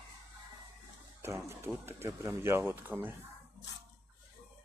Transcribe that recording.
Так, тут таке прям ягодками.